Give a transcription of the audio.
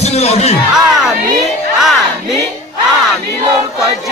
Name I pray. Àmín, àmín, àmín lórúkọ.